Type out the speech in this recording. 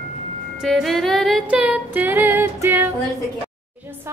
Do-do-do-do-do-do-do. Well, there's the We just